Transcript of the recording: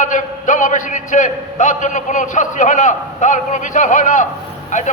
যে জমা বেশি দিচ্ছে তার জন্য কোনো শাস্তি হয় না, তার কোনো বিচার হয় না। এটা।